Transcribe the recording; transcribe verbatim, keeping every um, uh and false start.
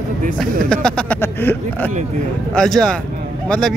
तो देसी लोग हैं, ये कर लेते हैं। अच्छा, मतलब।